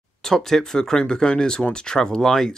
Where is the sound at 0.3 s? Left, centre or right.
Centre.